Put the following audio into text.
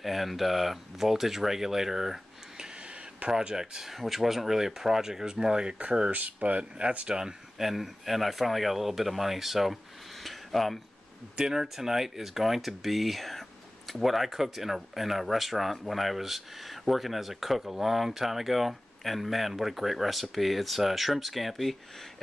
And voltage regulator project, which wasn't really a project, it was more like a curse, but that's done, and I finally got a little bit of money. So dinner tonight is going to be what I cooked in a restaurant when I was working as a cook a long time ago, and man, what a great recipe. It's shrimp scampi.